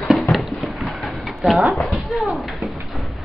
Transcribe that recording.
Da.